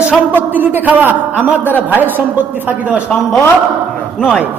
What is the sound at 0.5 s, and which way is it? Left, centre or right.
A woman's voice, right.